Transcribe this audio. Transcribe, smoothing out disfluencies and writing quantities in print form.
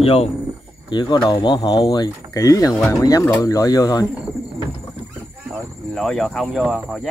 Vô chỉ có đồ bảo hộ kỹ đàng hoàng mới dám lội vô thôi. Lội vào không vô hồi.